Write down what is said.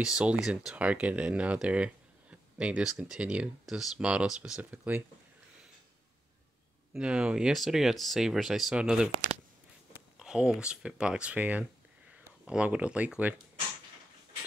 Sold these in Target and now they discontinued this model specifically. Now, yesterday at Savers, I saw another Holmes box fan along with a Lakewood.